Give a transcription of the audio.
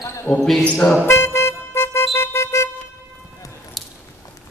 Office.